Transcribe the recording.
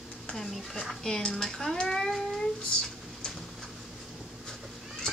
Let me put in my cards.